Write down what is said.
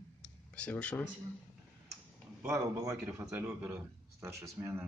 Спасибо большое. Спасибо. Павел Балакирев, отель «Опера», старшая смена.